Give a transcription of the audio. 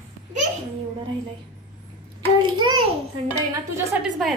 आणि एवढं राहिलंय. थंड आहे ना, तुझ्यासाठीच बाहेर.